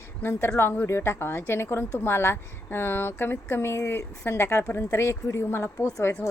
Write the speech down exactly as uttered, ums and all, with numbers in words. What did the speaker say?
नंतर long video टाकावा, जेणेकरून तुम्हाला कमीत कमी संध्याकाळपर्यंत एक व्हिडिओ मला पोचवायचा.